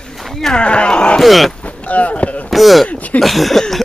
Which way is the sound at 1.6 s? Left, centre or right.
Left.